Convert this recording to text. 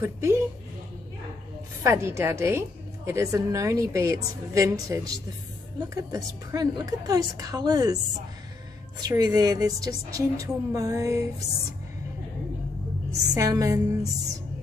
Could be Fuddy Duddy. It is a Noni B. It's vintage. Look at this print. Look at those colours through there. There's just gentle mauves, salmons.